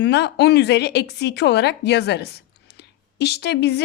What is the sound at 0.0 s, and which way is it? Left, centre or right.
A woman's voice, left.